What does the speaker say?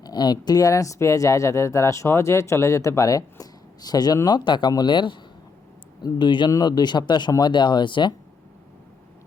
Clearance পেয়ে যায়, যাতে তারা সহজে চলে যেতে পারে, সেজন্য তাকামুলের 2 সপ্তাহ সময় দেওয়া হয়েছে।